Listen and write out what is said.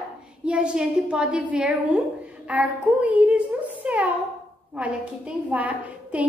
E a gente pode ver um arco-íris no céu. Olha, aqui tem